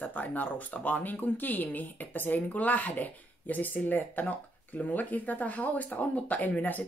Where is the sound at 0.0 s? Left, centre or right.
Left.